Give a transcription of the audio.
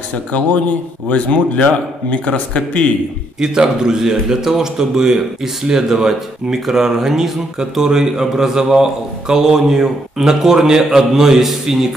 Колоний возьму для микроскопии. Итак, друзья, для того, чтобы исследовать микроорганизм, который образовал колонию на корне одной из финиковых